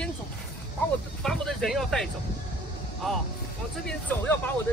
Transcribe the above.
边走，把我的人要带走，啊，往这边走，要把我的。